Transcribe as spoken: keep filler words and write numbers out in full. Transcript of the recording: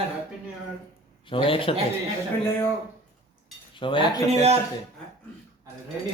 সবাই একসাথে, সবাই একসাথে একসাথে।